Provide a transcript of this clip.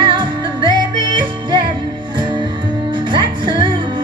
The baby's daddy, that's who.